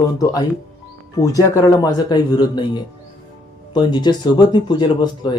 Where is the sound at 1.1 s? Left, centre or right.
Centre.